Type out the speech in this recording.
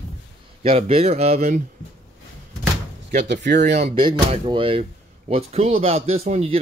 Got a bigger oven. It's got the Furrion big microwave. What's cool about this one, you get